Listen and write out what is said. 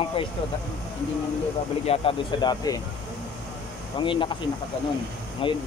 Pwesto, hindi na nila ibabalik yata doon sa dati. Kanina kasi nakaganon. Ngayon.